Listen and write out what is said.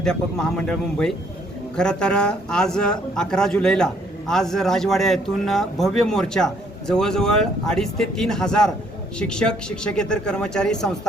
अध्यापक महामंडळ मुंबई. खरं तर आज 11 जुलैला आज राजवाड्या येथून भव्य मोर्चा, जवळजवळ 2,500 ते 3,000 शिक्षक, शिक्षकेतर कर्मचारी, संस्था.